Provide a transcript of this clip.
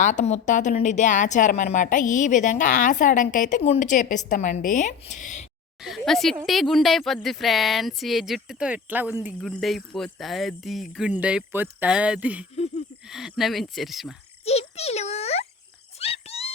తాత ముత్తాతల నుండి ఇదే ఆచారం అనమాట. ఈ విధంగా ఆషాఢంకి అయితే గుండు చేపిస్తామండి. మా సిట్టి గుండె అయిపోద్ది ఫ్రెండ్స్. ఈ జుట్టుతో ఎట్లా ఉంది, గుండె అయిపోతుంది, గుండె అయిపోతుంది. నవీన్ చరిష్మా. చిట్టీలు.